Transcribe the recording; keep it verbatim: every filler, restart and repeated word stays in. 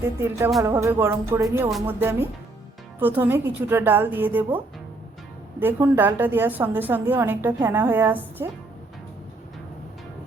তেলটা ভালোভাবে গরম করে নিয়ে ওর মধ্যে আমি প্রথমে কিছুটা ডাল দিয়ে দেব। দেখুন, ডালটা দেওয়ার সঙ্গে সঙ্গে অনেকটা ফেনা হয়ে আসছে।